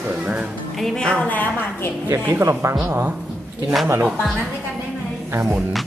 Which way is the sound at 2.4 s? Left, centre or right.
Right.